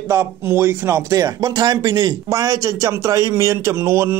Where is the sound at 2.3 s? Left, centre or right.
Right.